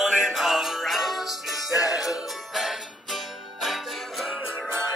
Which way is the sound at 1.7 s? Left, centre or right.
Left.